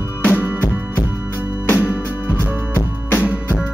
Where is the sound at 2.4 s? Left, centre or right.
Left.